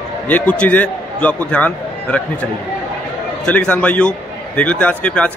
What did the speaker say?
ये कुछ चीज़ें जो आपको ध्यान रखनी चाहिए। चलिए किसान भाइयों, देख लेते हैं आज के प्याज।